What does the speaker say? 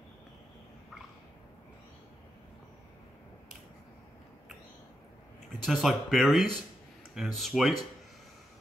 It tastes like berries and it's sweet.